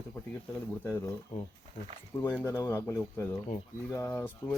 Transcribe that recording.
ಸ್ವಲ್ಪ ಟಿಕೆಟ್ ತಗೊಂಡು ಬಿಡ್ತಾ ಇದ್ರು. ಸ್ಕೂಲ್ ಮನೆಯಿಂದ ನಾವು ನಾಗಮಲೆ ಹೋಗ್ತಾ ಇದ್ವು. ಈಗ ಸ್ಕೂಲ್.